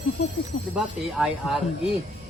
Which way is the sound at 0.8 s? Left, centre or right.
Centre.